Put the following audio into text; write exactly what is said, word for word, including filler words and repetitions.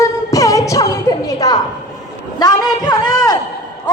폐청이 됩니다. 남의 편은.